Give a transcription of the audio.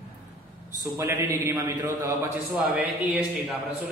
Superlative ડિગ્રીમાં મિત્રો the પછી શું આવે? EST. તો આપણે શું?